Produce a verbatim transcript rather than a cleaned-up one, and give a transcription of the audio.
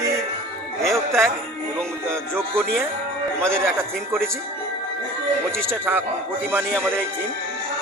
দেহত্যাগ এবং যজ্ঞ নিয়ে আমাদের একটা থিম করেছি। পঁচিশটা ঠাক প্রতিমা নিয়ে আমাদের এই থিম।